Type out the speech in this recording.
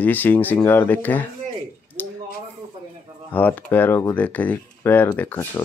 जी सींग सिंगार देखे, हाथ पैरों को देखे जी, पैर देखो।